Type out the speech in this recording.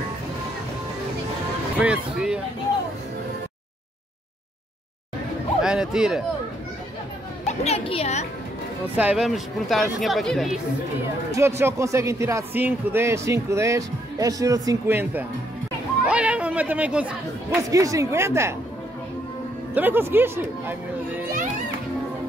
Foi a Sofia. Ana, tira. Por aqui, é? Não sei, vamos perguntar ao senhor para que tem. Os outros só conseguem tirar 5, 10, 5, 10. Esta tirou 50. Olha, a mamãe também conseguiste 50? Também conseguiste? Ai, meu Deus.